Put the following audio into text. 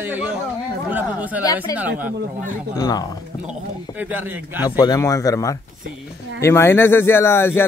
Digo yo, una pupusa de la vecina la voy a probar. No. No, es de arriesgarse. No podemos enfermar. Sí. Imagínese si a la